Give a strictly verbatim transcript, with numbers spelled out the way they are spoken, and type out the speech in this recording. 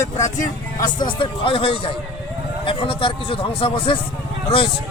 প্রাচীর আস্তে আস্তে ক্ষয় হয়ে যায়, এখনও তার কিছু ধ্বংসাবশেষ রয়েছে।